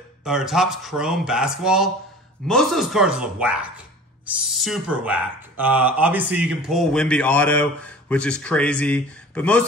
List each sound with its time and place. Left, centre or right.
0.2 s speech: centre